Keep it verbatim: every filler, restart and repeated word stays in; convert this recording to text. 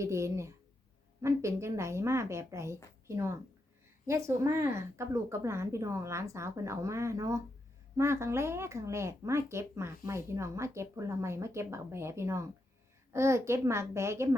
เดนเนี่ย มันเป็นจังไดมาแบบใดพี่น้อง ยายสุมากับลูกกับหลานพี่น้องหลานสาวเพิ่นเอามาเนาะ มาครั้งแรกครั้งแรกมาเก็บหมากไม้พี่น้องมาเก็บผลไม้มาเก็บบักแบพี่น้อง เออเก็บหมากแบเก็บ